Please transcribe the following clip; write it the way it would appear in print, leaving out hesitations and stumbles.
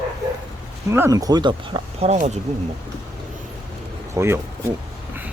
홍란은 거의 다 팔아가지고 뭐 거의 없고.